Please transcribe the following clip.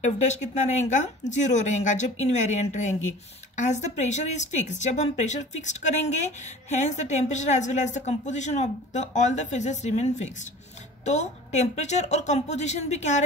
F dash कितना रहेगा? Zero रहेगा जब इनवेरिएंट रहेंगी। As the pressure is fixed, जब हम प्रेशर फिक्स्ड करेंगे, hence the temperature as well as the composition of the all the phases remain fixed. तो टेम्परेचर और कंपोजिशन भी क्या?